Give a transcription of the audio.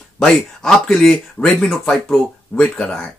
भाई आपके लिए Redmi Note 5 Pro wait कर रहा है।